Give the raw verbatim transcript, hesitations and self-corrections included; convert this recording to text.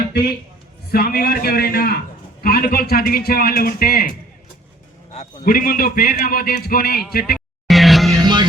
స్వామి వారికి ఎవరైనా కానుకలు చదివించే వాళ్ళు ఉంటే గుడి ముందు పేరు నమోదు చేయించుకొని చెట్టు.